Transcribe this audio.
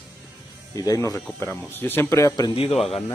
Y de ahí nos recuperamos. Yo siempre he aprendido a ganar.